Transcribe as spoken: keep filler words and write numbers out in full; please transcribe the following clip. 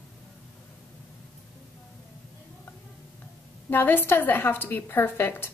Now this doesn't have to be perfect,